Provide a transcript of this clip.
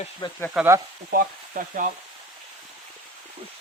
5 metre kadar ufak şaşal kuş.